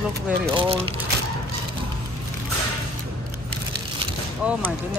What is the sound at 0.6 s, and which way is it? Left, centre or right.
Speech, centre.